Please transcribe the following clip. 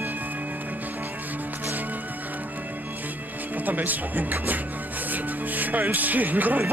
But I'm seeing.